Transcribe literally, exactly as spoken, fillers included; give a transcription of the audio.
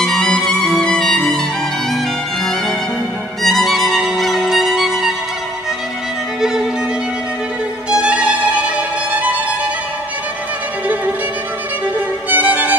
(no speech)